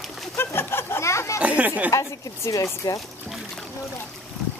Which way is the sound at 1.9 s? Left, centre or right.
Left.